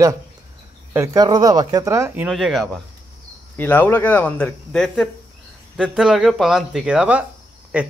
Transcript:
Mirad, el carro daba aquí atrás y no llegaba. Y las aulas quedaban de este larguero para adelante y quedaba.